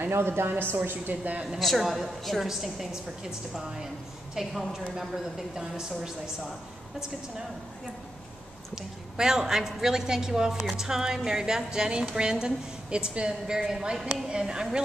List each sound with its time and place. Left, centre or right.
0.0 s speech: right
1.6 s a woman's voice: centre
8.7 s a woman's voice: centre